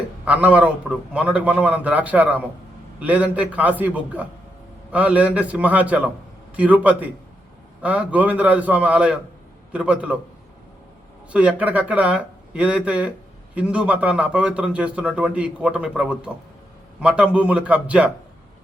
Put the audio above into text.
అన్నవరం, ఇప్పుడు మొన్నటికి మొన్న మనం ద్రాక్షారామం, లేదంటే కాశీబుగ్గ, లేదంటే సింహాచలం, తిరుపతి, గోవిందరాజస్వామి ఆలయం తిరుపతిలో. సో ఎక్కడికక్కడ ఏదైతే హిందూ మతాన్ని అపవిత్రం చేస్తున్నటువంటి ఈ కూటమి ప్రభుత్వం, మఠం భూములు కబ్జా.